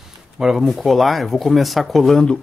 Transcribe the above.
Agora vamos colar. Eu vou começar colando.